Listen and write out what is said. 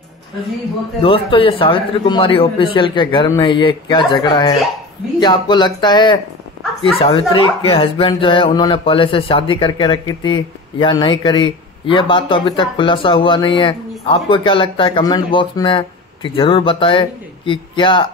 दोस्तों, ये सावित्री कुमारी ऑफिशियल के घर में ये क्या झगड़ा है? क्या आपको लगता है कि सावित्री के हस्बैंड जो है उन्होंने पहले से शादी करके रखी थी या नहीं करी? ये बात तो अभी तक खुलासा हुआ नहीं है। आपको क्या लगता है कमेंट बॉक्स में कि ज़रूर बताएं कि क्या।